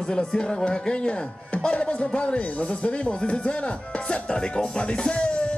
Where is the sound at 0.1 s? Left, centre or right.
Centre.